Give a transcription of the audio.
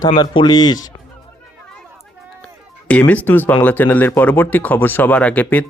থানার police. MS news Bangla চ্যানেলের পরবর্তী খবর সবার আগে পেতে।